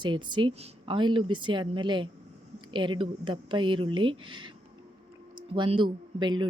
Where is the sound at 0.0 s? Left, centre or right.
Centre.